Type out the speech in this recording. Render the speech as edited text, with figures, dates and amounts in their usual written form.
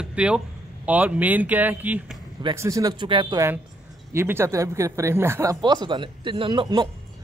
सकते हो। और मेन क्या है कि वैक्सीनेशन लग चुका है, तो एंड ये भी चाहते हैं अभी फ्रेम में आना, बहुत होता नहीं, no no no.